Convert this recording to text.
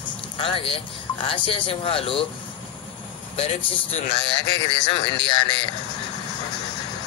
అలాగే ఆసియా సింహాలు పరీక్షిస్తున్న ఏకైక దేశం ఇండియానే.